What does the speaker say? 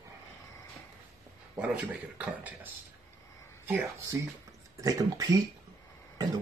Why don't you make it a contest? Yeah, see, they compete, and the